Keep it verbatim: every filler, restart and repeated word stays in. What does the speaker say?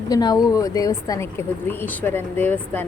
ನಾವು ದೇವಸ್ಥಾನಕ್ಕೆ ಹೋದ್ವಿ, ಈಶ್ವರನ ದೇವಸ್ಥಾನ.